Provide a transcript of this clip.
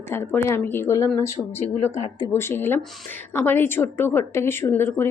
তারপরে আমি কী করলাম না, সবজিগুলো কাটতে বসে গেলাম। আমার এই ছোট্ট ঘরটাকে সুন্দর করে।